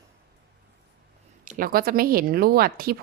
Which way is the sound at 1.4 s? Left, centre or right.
Right.